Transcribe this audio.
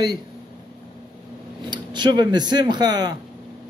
תשובה משמחה.